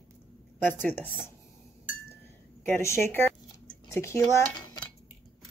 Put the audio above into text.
Let's do this. Get a shaker, tequila.